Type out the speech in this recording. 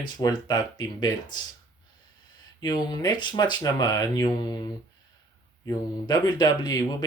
World Tag Team Belts. Yung next match naman, yung WWE.